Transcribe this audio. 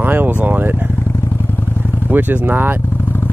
Miles on it, which is not